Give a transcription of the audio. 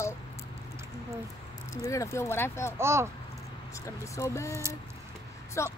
You're gonna feel what I felt. Oh, it's gonna be so bad. So.